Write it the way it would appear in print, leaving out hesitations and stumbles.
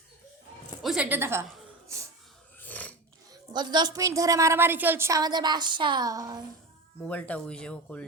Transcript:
ওই সাইডটা দেখা। গত 10 মিনিট ধরে মারামারি চলছে আমাদের বাসায়। মোবাইলটা ওই যে ও করলে।